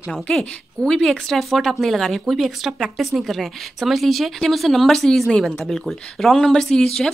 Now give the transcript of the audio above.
Now, okay, कोई भी extra effort आप नहीं लगा रहे हैं, कोई भी एक्स्ट्रा प्रैक्टिस नहीं कर रहे हैं, समझ लीजिए कि मुझसे नंबर सीरीज नहीं बनता, बिल्कुल wrong number series जो है।